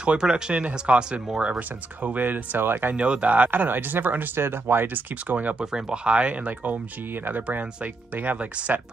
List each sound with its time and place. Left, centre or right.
0.0 s speech: centre
2.0 s speech: right
2.9 s speech: right
5.7 s speech: centre